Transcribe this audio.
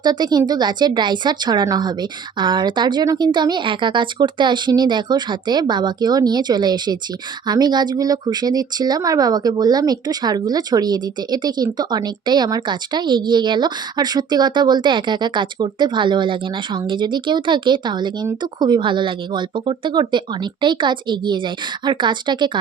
তাতে কিন্তু গাছের ড্রাই সার ছড়ানো হবে। আর তার জন্য কিন্তু আমি একা কাজ করতে আসিনি, দেখো সাথে বাবাকেও নিয়ে চলে এসেছি। আমি গাছগুলো খুশে দিচ্ছিলাম আর বাবাকে বললাম একটু সারগুলো ছড়িয়ে দিতে, এতে কিন্তু অনেকটাই আমার কাজটা এগিয়ে গেল। আর সত্যি কথা বলতে একা একা কাজ করতে ভালো লাগে না, সঙ্গে যদি কেউ থাকে তাহলে কিন্তু খুবই ভালো লাগে। গল্প করতে করতে অনেকটাই কাজ এগিয়ে যায় আর কাজটাকে।